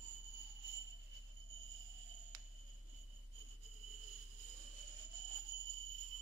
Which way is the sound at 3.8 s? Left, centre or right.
Right.